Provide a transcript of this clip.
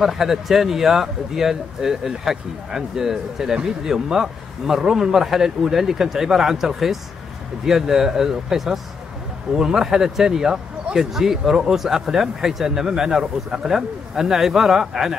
المرحلة الثانية ديال الحكي عند التلاميذ اللي هما مروا من المرحلة الأولى اللي كانت عبارة عن تلخيص ديال القصص، والمرحلة الثانية كتجي رؤوس أقلام، بحيث أن ما معنى رؤوس أقلام؟ أن عبارة عن.